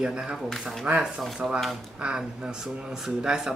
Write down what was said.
นะครับผมสามารถส่องสว่างอ่านหนังสือได้ส